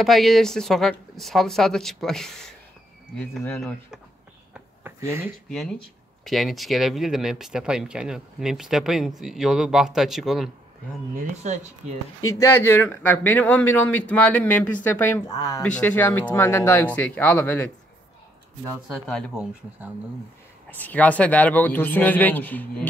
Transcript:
Depay gelirse sokak halı sahada çıplak. Griezmann hoş. Pjanic, Pjanic. Pjanic gelebilir de Memphis Depay imkanı yok. Memphis Depay'ın yolu bahtı açık oğlum. Ya neresi açık ya? İddia ediyorum. Bak benim 10.000 olma ihtimalim Memphis Depay'ın Beşiktaş'a gelme ihtimalinden daha yüksek. Ağla velet. Galatasaray talip olmuş mesela, anladın mı? Galatasaray derbi Dursun Özbek İlgileniyormuş, ilgileniyor.